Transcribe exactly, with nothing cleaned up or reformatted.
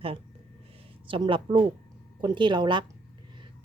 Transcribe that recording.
ค่ะ สำหรับลูกคนที่เรารัก